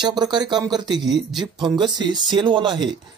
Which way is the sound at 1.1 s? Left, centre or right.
Centre.